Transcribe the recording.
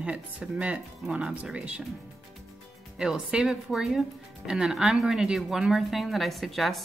Hit submit one observation. It will save it for you. And then I'm going to do one more thing that I suggest.